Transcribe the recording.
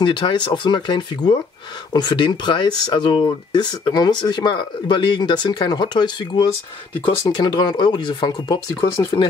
Details auf so einer kleinen Figur und für den Preis, also ist, man muss sich immer überlegen, das sind keine Hot Toys Figures, die kosten keine 300 Euro, diese Funko Pops, die kosten in der